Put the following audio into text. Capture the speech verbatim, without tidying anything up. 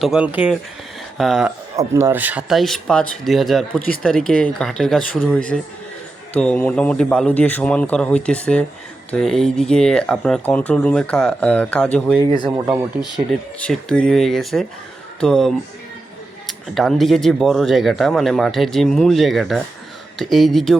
গতকালকে আপনার সাতাইশ পাঁচ দুই হাজার পঁচিশ তারিখে ঘাটের কাজ শুরু হয়েছে। তো মোটামুটি বালু দিয়ে সমান করা হইতেছে। তো এইদিকে আপনার কন্ট্রোল রুমের কাজও হয়ে গেছে মোটামুটি, শেডের শেড তৈরি হয়ে গেছে। তো ডান দিকে যে বড় জায়গাটা, মানে মাঠের যে মূল জায়গাটা, তো এই দিকেও।